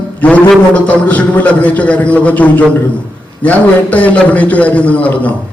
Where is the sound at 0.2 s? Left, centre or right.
Centre.